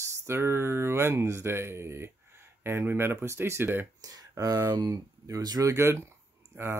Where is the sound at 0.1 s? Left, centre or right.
Right.